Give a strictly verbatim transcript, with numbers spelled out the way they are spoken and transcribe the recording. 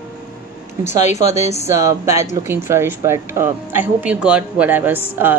I'm sorry for this uh, bad looking flourish, but uh, I hope you got what I was uh,